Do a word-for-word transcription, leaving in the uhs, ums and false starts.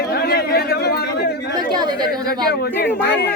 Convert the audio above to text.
તો ક્યાં લઈ જાય?